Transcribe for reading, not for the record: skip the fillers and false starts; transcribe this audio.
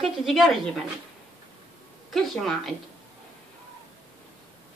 كنت سيجارة يجيبني، كل شيء ما عندي.